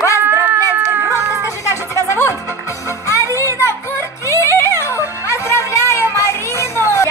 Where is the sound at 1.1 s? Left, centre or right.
Right.